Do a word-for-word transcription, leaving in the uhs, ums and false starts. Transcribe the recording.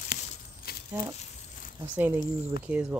Yep. I've seen it used with kids with